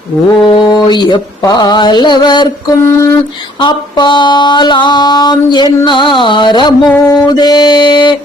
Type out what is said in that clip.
ஓ எப்பாலவர்க்கும் அப்பாலாம் என்னாரமூதே.